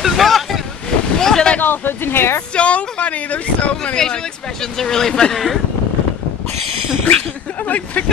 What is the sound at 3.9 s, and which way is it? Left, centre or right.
Speech, centre.